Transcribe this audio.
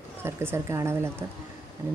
सारखे सारखे आणावे लागतात. आणि.